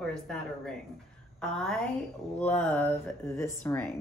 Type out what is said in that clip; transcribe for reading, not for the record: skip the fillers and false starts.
Or is that a ring? I love this ring.